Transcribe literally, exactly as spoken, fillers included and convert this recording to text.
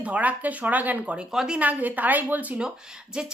ধরাককে সরাজ্ঞান করে। কদিন আগে তারাই বলছিল যে।